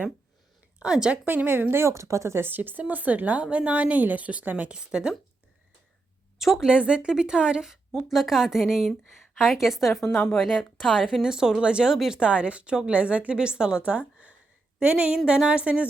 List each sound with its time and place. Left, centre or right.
0.8 s a woman's voice: centre
1.2 s a woman's voice: right
2.5 s speech: right; by 5.1 s centre
6.4 s a woman's voice: centre
6.7 s a woman's voice: centre
10.0 s speech: centre
10.8 s a woman's voice: centre